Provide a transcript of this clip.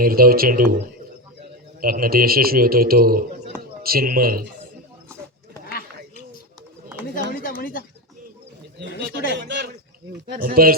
निर्धाव चेंडू टाकण्यात यशस्वी होतोय तो चिन्मय. अंपायर.